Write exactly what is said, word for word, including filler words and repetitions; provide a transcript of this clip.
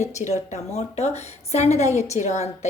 ಹೆಚ್ಚಿರೋ tomato, ಸಣ್ಣದಾಗಿ ಹೆಚ್ಚಿರೋ ಅಂಥ.